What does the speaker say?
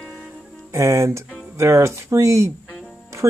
And there are three